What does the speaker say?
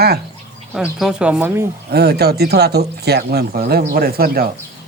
เออโทรสวมบ่มี เออเจ้าติดธุระตัวแขกเหมือนข่อยเลยบ่ได้ชวนเจ้า